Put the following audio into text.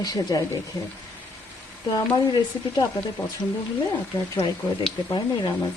এসে যায় দেখে। তো আমার এই রেসিপিটা আপনাদের পছন্দ হলে আপনারা ট্রাই করে দেখতে পারেন এই।